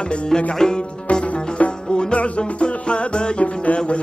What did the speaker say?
لك عيد ونعزم كل حبايبنا.